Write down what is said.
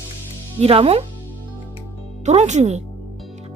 니라몽, 도롱충이.